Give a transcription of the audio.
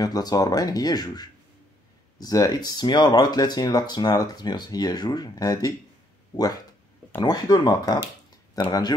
343 هي جوج، زائد 634 إلا قسمناها على 300 هي جوج، هادي واحد. غنوحدو المقام، إذا غنجيو.